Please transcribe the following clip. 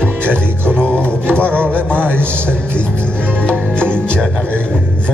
Che dicono parole mai sentite, in genere.